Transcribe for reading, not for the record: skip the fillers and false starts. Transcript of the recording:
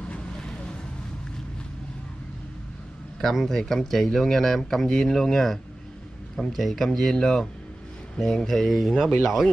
Căm thì căm chì luôn nha anh em, căm zin luôn nha, căm chì căm zin luôn. Niền thì nó bị lỗi.